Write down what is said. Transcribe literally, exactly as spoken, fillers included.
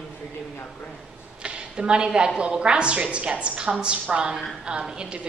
For giving out grants? The money that Global Grassroots gets comes from um, individuals.